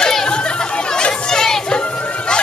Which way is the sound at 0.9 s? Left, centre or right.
Centre.